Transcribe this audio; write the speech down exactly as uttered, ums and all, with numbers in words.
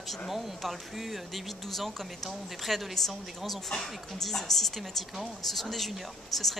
Rapidement, on ne parle plus des huit douze ans comme étant des préadolescents ou des grands enfants et qu'on dise systématiquement ce sont des juniors. Ce serait